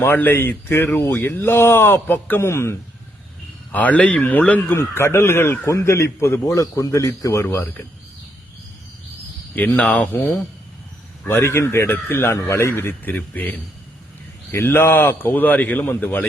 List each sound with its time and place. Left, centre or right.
0.0 s a man's voice: left
2.4 s speech: left
3.7 s speech: left
4.7 s a man's voice: left
9.6 s speech: left
11.9 s a man's voice: left
12.3 s a man's voice: left
12.7 s speech: left
14.5 s a man's voice: left